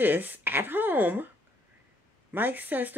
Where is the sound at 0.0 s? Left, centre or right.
Right.